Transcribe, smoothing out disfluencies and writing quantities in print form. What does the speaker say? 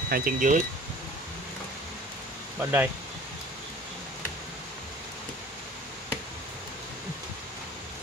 Hai chân dưới bên đây.